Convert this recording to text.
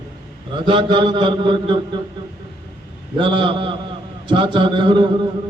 రజాకార్లను తరిమి కొట్టినాం. ఇలా చాచా నెహ్రూ,